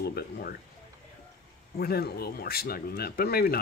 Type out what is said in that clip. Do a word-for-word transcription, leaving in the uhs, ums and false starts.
A little bit more, went in a little more snug than that, but maybe not.